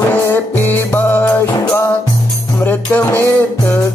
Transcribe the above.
पिबस्व मृतमेत।